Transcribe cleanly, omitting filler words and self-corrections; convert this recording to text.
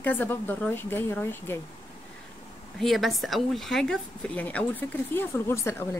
كذا بفضل رايح جاي رايح جاي. هي بس أول حاجة يعني أول فكرة فيها في الغرزه الأولانية.